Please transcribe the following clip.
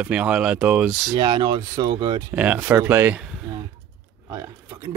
Definitely highlight those. Yeah, I know, it was so good. Yeah, fair play. Yeah. Oh yeah. Fucking.